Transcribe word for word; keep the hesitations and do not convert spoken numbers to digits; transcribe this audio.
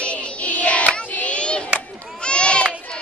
E F G.